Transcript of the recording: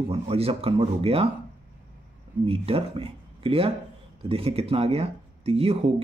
और ये सब कन्वर्ट हो गया मीटर में। क्लियर? तो देखें कितना आ गया, तो ये हो।